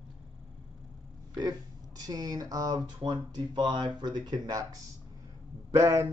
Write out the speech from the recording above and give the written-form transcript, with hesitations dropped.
15 of 25 for the Canucks. Ben.